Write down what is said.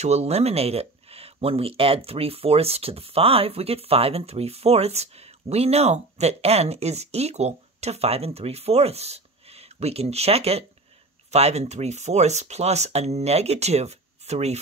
To eliminate it. When we add 3/4 to the 5, we get 5 3/4. We know that n is equal to 5 3/4. We can check it. 5 3/4 plus a negative 3